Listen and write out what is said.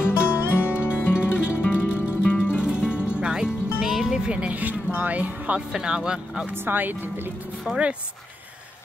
Right, nearly finished my half an hour outside in the little forest.